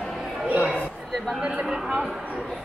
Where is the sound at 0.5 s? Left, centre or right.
Left.